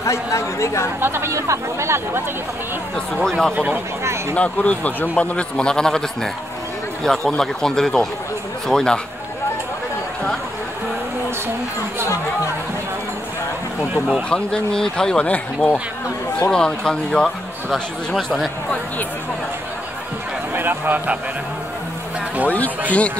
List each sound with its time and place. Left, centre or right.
0.0 s a woman's voice: left
1.0 s speech: right
3.3 s speech: centre
3.5 s speech: right
4.0 s a sound: right
4.4 s a man's voice: left
14.3 s speech: centre
20.5 s a sound: right
22.8 s a man's voice: left